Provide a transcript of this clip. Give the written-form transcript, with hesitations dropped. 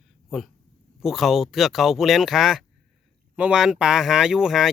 ภูเขาเทือกเขาภูแลนคา มาหว่านปลาหาอยู่หา